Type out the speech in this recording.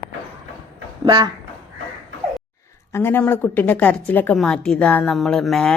ബാ. അങ്ങനെ നമ്മൾ കുട്ടീന്റെ കരച്ചിലൊക്കെ മാറ്റിയതാ നമ്മൾ.